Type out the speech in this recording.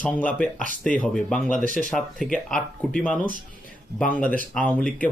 সংলাপে আসতেই হবে। বাংলাদেশে 7 থেকে 8 কোটি মানুষ বাংলাদেশ আওয়ামী লীগকে।